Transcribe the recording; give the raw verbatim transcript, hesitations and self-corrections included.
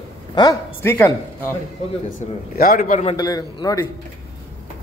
ಹಾಂ, ಶ್ರೀಕಾಂತ್. ಯಾವ ಡಿಪಾರ್ಟ್ಮೆಂಟಲ್ಲಿ ನೋಡಿ.